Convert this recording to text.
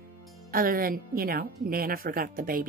Other than, you know, Nana forgot the baby.